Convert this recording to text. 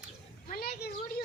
મને કે.